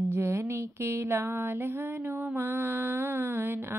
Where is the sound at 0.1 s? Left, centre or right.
Right.